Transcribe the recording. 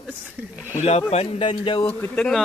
Pulau Pandan jauh ke tengah.